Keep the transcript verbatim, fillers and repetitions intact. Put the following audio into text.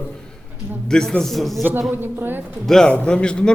Десь на за- міжнародні проекти. Да, на міжнародні.